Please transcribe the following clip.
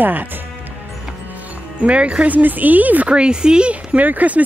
That. Merry Christmas Eve, Gracie. Merry Christmas.